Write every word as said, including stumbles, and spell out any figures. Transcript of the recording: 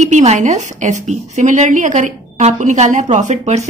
P minus S P. Similarly अगर आपको निकालना है प्रॉफिट पर।